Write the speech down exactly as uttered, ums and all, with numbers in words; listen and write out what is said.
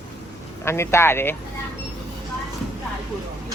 อันนี้ตาเด้